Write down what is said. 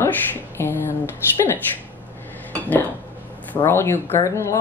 And spinach. Now, for all you garden